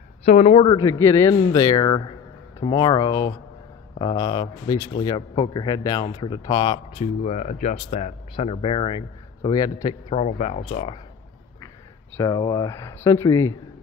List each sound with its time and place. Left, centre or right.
0.2 s speech: left
10.0 s speech: left
12.2 s speech: centre